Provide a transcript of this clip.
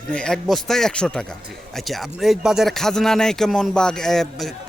এক বস্তায় 100 টাকা। আচ্ছা, আপনি এই বাজারে খাজনা নেয় কেমন বা?